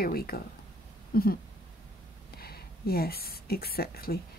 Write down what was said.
Here we go. Yes, exactly.